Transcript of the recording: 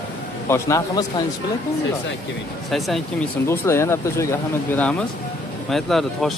Xo'sh, narximiz qancha pul ekan bular? 82 ming. 82 ming so'm. Do'stlar, yana bitta joyga ahamiyat beramiz. Maytlarda tosh.